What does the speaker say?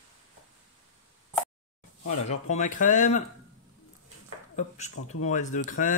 Voilà, je reprends ma crème. Hop, je prends tout mon reste de crème.